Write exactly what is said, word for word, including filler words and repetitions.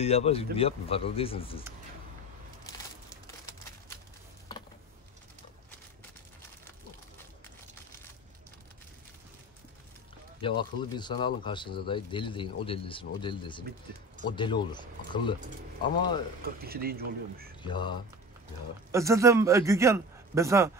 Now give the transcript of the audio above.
Yapar şimdi yapmıyor, farkında değilsiniz siz. Ya akıllı bir insanı alın karşınıza dayı, deli deyin, o deli desin, o deli desin. Bitti. O deli olur, akıllı. Ama kırk kişi deyince oluyormuş. Ya, ya. E zaten e, Gökhan ben sana.